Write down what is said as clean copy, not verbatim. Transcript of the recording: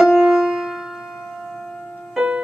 (no speech)